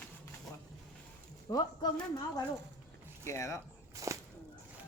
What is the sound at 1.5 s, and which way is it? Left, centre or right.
Speech, left.